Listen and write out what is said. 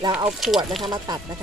เราเอาขวดนะคะมาตัดนะคะ